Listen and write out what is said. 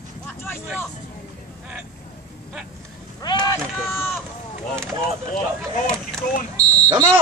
Keep going, keep going. Come on.